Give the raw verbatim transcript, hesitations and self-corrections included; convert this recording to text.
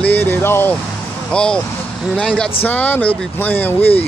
Let it all off. And I ain't got time to be playing with.